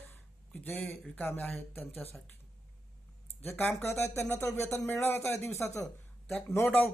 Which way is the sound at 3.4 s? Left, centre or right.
Left.